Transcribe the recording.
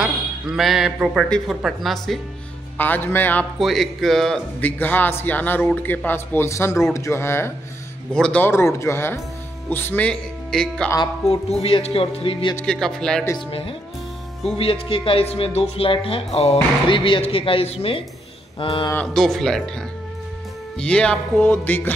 मैं property for Patna से आज मैं आपको एक दीघा आसियाना रोड के पास पोल्सन रोड जो है, घोड़दौड़ रोड जो है, उसमें एक आपको 2 BHK और 3 BHK का फ्लैट इसमें है। 2 BHK का इसमें 2 फ्लैट हैं और 3 BHK का इसमें 2 फ्लैट हैं। ये आपको दीघा।